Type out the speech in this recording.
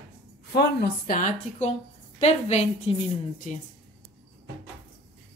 Forno statico per 20 minuti.